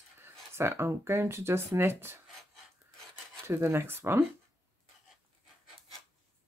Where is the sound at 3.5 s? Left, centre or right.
Right.